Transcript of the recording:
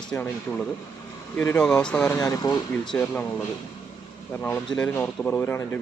അവസ്ഥയാണ് എനിക്കുള്ളത്. ഈ ഒരു രോഗാവസ്ഥ കാരണം ഞാനിപ്പോൾ വീൽ ചെയറിലാണുള്ളത്. എറണാകുളം ജില്ലയിലെ നോർത്ത് പറവൂരാണ് എൻ്റെ.